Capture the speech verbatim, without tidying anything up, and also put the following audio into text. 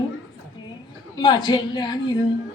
మా చెల్లె నేను.